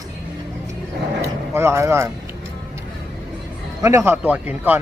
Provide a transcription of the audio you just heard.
อร่อย อร่อย งั้นเดี๋ยวขอตั๋วกิ๋นก่อน